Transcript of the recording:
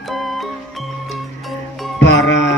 Para